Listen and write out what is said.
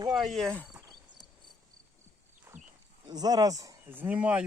Буває. Зараз знімаю.